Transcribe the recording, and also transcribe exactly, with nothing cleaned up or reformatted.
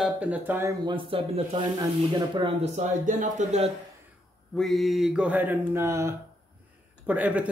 Step in a time, one step in a time, and we're gonna put it on the side. Then after that, we go ahead and uh, put everything.